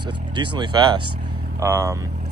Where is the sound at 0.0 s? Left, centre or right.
Centre.